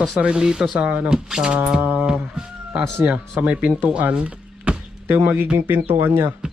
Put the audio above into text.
Tapos na rin dito sa ano, sa taas niya, sa may pintuan. Ito yung magiging pintuan niya.